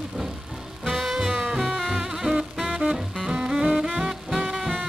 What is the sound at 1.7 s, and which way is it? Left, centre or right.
Music, centre.